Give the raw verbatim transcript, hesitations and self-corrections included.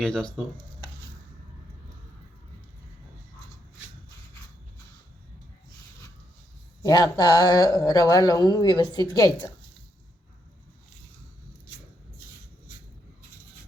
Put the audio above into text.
घ्यायचा असतो. हे आता रवा लावून व्यवस्थित घ्यायचा.